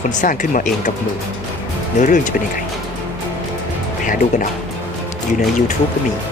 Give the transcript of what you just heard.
คนสร้างขึ้นมาเองกับมือ เนื้อเรื่องจะเป็นยังไง ไปหาดูกันเอา อยู่ใน YouTube ก็มี